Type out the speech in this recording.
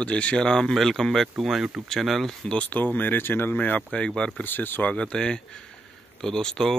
जय Siya Ram, welcome back to my YouTube channel. दोस्तों मेरे चैनल में आपका एक बार फिर से स्वागत है। तो दोस्तों।